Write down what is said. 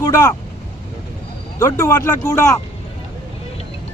కూడా, దొడ్డు వడ్లకు కూడా.